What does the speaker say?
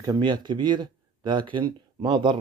كميات كبيرة، لكن ما ضر.